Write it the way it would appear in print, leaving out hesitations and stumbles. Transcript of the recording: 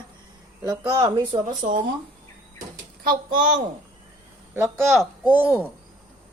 แล้วก็มีส่วนผสม ข้าวกล้อง แล้วก็กุ้ง